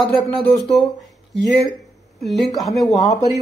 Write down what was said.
याद रखना दोस्तों, ये लिंक हमें वहां पर ही।